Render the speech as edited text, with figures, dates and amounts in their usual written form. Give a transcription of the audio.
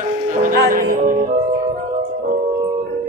Okay.